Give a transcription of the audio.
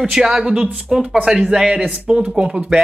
O Thiago do descontopassagensaereas.com.br.